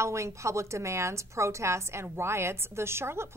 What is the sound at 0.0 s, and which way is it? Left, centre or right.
A woman's voice, right.